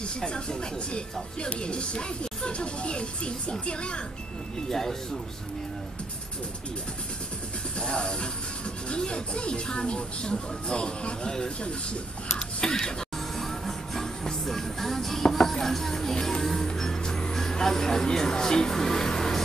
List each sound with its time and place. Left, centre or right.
0.2 s speech: left
4.6 s speech: centre
7.8 s speech: left
11.6 s a sound: left
13.4 s music: centre; by 17.3 s left
17.3 s speech: centre
18.7 s music: centre